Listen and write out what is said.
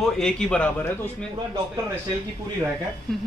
वो एक ही बराबर है। तो उसमें पूरा डॉक्टर रशेल की पूरी रैक है।